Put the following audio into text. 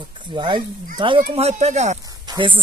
Vai ver como vai pegar. Esses